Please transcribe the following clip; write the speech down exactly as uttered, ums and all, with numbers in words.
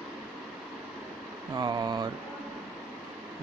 और।